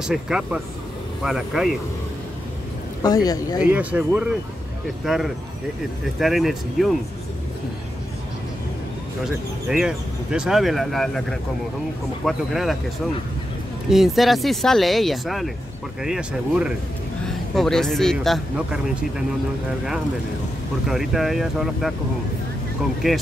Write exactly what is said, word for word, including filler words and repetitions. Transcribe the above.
Se escapa para la calle. Ay, ay, ay. Ella se aburre estar, estar en el sillón. Entonces, ella, usted sabe, la, la, la, como son como cuatro gradas que son. Y sin ser así sale ella. Sale, porque ella se aburre. Ay, pobrecita. Digo, no, Carmencita, no, no salgas, le digo, porque ahorita ella solo está con, con queso.